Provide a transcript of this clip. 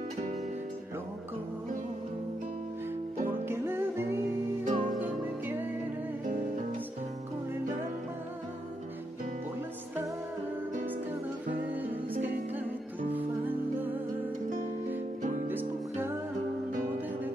Loco, porque le digo que me quieres con el alma y por las tardes cada vez que cae tu falda voy despojándote de.